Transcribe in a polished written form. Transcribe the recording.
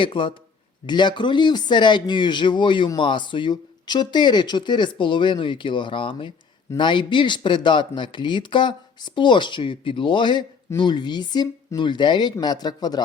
Наприклад, для кролів з середньою живою масою 4-4,5 кг найбільш придатна клітка з площею підлоги 0,8-0,9 м².